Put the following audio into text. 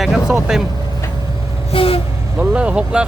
ครับโซ่เต็ม roller 6แล้ว